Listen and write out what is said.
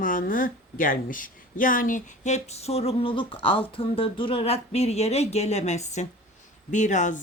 Zamanı gelmiş. Yani hep sorumluluk altında durarak bir yere gelemezsin. Biraz.